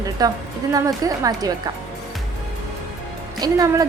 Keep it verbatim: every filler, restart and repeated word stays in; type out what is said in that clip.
കേട്ടോ. ഇത് നമുക്ക് മാറ്റി വെക്കാം. ഇനി നമ്മൾ